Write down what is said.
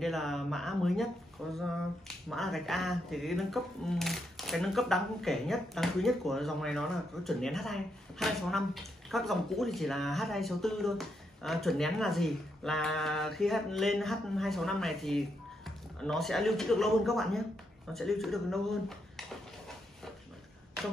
Đây là mã mới nhất, có mã là gạch A. Thì cái nâng cấp đáng kể nhất, đáng chú ý nhất của dòng này nó là có chuẩn nén H265. Các dòng cũ thì chỉ là H264 thôi. Chuẩn nén là gì? Là khi lên H265 này thì nó sẽ lưu trữ được lâu hơn các bạn nhé. Nó sẽ lưu trữ được lâu hơn. Trong